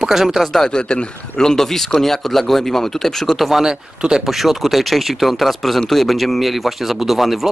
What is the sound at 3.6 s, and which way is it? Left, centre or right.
Speech, centre.